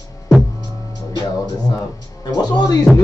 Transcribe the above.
We got all this time. And what's all these new